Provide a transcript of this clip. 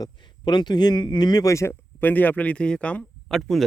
परंतु हे निम्मे पैशामध्ये आपल्याला इथे हे काम आटपून जातं.